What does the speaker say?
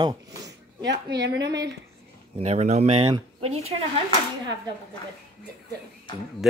Yeah, you never know, man. You never know, man. When you turn 100, you have double digit.